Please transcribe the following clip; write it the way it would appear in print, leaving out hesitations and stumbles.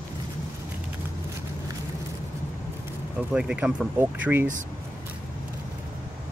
Look like they come from oak trees.